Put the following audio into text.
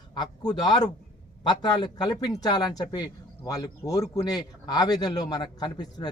హక్కుదారు పత్రాలు కల్పించాలని చెప్పి వాళ్ళు కోరుకునే ఆవేదనలో మనకు కనిపిస్తున్న.